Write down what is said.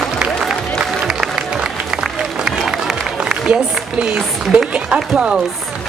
Yes, please. Big applause.